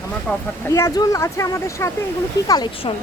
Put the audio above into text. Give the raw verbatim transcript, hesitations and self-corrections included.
ধামাকা অফার থাকবে। রিয়াজুল আছে আমাদের সাথে। এগুলো কি কালেকশন?